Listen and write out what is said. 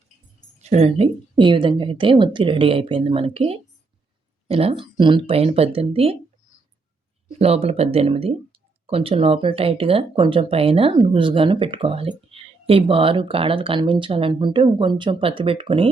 చూడండి, ఈ విధంగా అయితే ఒత్తి రెడీ అయిపోయింది మనకి. ఇలా ముందు పైన 18, లోపల 18, కొంచెం లోపల టైట్గా కొంచెం పైన లూజ్గాను పెట్టుకోవాలి. ఈ బారు కాడలు కనిపించాలనుకుంటే ఇంకొంచెం పత్తి పెట్టుకుని.